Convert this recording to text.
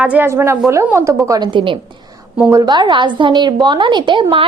কাজে আসবে না বলেও মন্তব্য করেন তিনি। মঙ্গলবার রাজধানীর বনানীতে মা।